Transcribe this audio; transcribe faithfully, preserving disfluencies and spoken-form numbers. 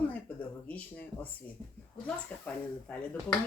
Педагогічної освіти. Будь ласка, пані Наталя, допоможіть.